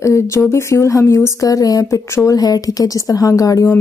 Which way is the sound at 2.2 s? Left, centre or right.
Left.